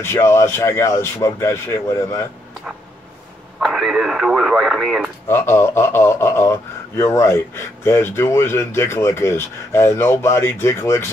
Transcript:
Y'all, I hang out and smoke that shit with him, man. See, there's doers like me and... Uh-oh, uh-oh, uh-oh. You're right. There's doers and dick lickers, and nobody dick licks.